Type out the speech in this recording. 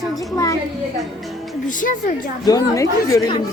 Çocuklar, bir şey soracağım. Dön ne ki görelim.